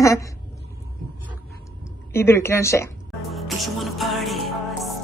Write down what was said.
Vi bruker en skje. Don't you wanna party?